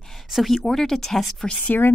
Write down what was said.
So he ordered a test for serum.